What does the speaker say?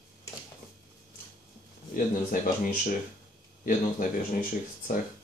Jedną z najważniejszych cech.